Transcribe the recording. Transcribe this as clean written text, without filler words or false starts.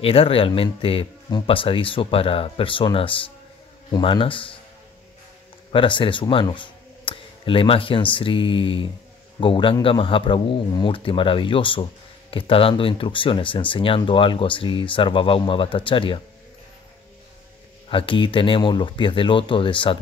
¿Era realmente un pasadizo para personas humanas? Para seres humanos. En la imagen Sri Gauranga Mahaprabhu, un murti maravilloso, que está dando instrucciones, enseñando algo a Sri Sarvabhauma Bhattacharya. Aquí tenemos los pies de loto de Sat.